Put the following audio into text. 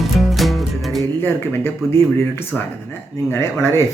കൂട്ടുകാരെ എല്ലാവർക്കും എന്റെ പുതിയ വീഡിയോയിലോട്ട് സ്വാഗതം. നിങ്ങളെ വളരെ